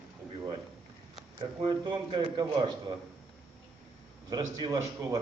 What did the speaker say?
убивать. Какое тонкое коварство взрастила школа.